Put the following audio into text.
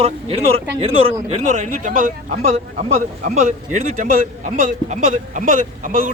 700 700 700 750 50 50 50 750 50 50 50 50.